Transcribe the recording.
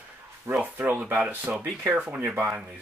Real thrilled about it. So be careful when you're buying these.